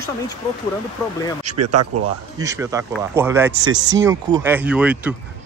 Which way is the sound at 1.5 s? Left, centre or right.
Right.